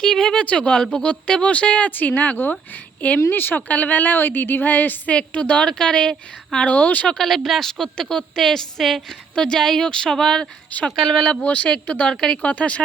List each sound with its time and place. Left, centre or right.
0.0 s a woman's voice: centre; by 2.6 s left
3.2 s a woman's voice: left; by 6.7 s centre
6.7 s a woman's voice: left
7.1 s a woman's voice: centre
9.3 s a woman's voice: centre
10.7 s speech: left
10.9 s a woman's voice: centre
12.5 s speech: left